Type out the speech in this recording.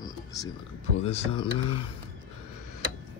Let's see if I can pull this out now.